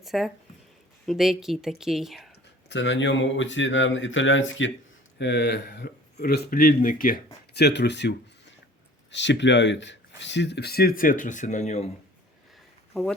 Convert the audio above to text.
Це дикий такий. Це на ньому оці, наверно, італійські розплідники цитрусів щіпляють. Всі цитруси на ньому. От.